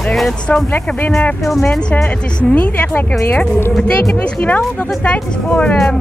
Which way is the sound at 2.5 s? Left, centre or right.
Left.